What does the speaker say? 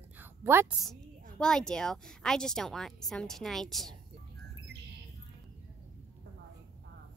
What? Well, I do. I just don't want some tonight.